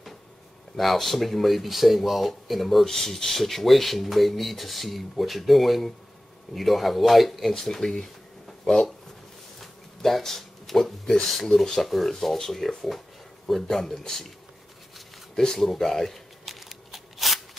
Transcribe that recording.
Now, some of you may be saying, well, in an emergency situation, you may need to see what you're doing, and you don't have a light instantly. Well, that's what this little sucker is also here for, redundancy. This little guy.